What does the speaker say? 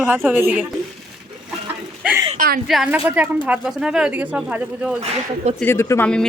ভাত হবে এদিকে। আন্টি রান্না করছে, এখন ভাত বসানো হবে, আর ওইদিকে সব ভাজা পুজো ওইদিকে সব করছে যে দুটো মামি।